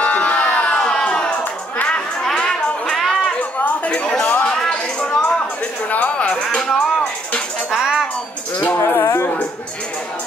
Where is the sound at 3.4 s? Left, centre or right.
Left.